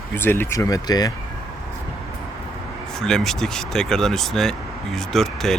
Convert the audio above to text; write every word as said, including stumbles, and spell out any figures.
yüz elli kilometreye fullemiştik. Tekrardan üstüne yüz dört T L.